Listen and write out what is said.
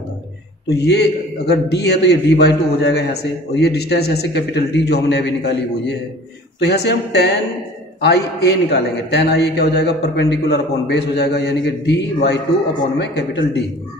तो ये अगर d है तो ये d/2 हो जाएगा यहाँ से, और ये डिस्टेंस यहाँ से कैपिटल D जो हमने अभी निकाली वो ये है। तो यहाँ से हम tan IA निकालेंगे। Tan IA क्या हो जाएगा, perpendicular upon base हो जाएगा, यानी कि d/2 upon में कैपिटल D।